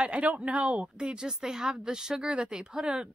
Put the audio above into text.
I don't know. They have the sugar that they put